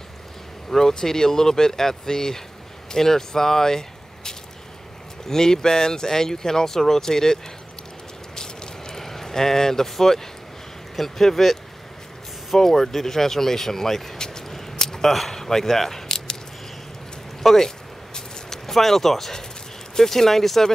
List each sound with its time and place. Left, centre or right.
0.7 s speech: centre
8.4 s a sound: centre
11.0 s speech: centre
12.5 s speech: centre
14.1 s vehicle: left
14.5 s a sound: centre
15.3 s speech: centre
17.4 s speech: centre